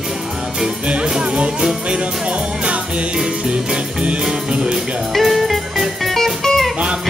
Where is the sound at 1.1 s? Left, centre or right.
Right.